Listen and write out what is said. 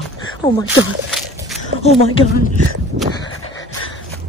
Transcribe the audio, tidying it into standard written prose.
Oh my god. Oh my god.